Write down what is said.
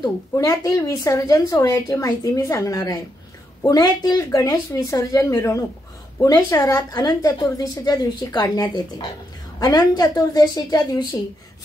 पुण्यातील विसर्जन सोहळ्याची माहिती मी सांगणार आहे. पुण्यातील गणेश विसर्जन मिरवणूक पुणे शहरात अनंत चतुर्दशीच्या दिवशी काढण्यात येते. अनंत चतुर्दशीच्या दिवशी.